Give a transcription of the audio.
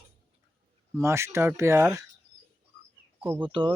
Master pair কবুতর।